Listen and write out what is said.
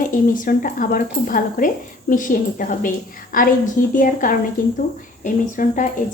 এই মিশ্রণটা আবার খুব ভালো করে মিশিয়ে নিতে হবে। আর এই ঘি দেওয়ার কারণে কিন্তু এই মিশ্রণটা এই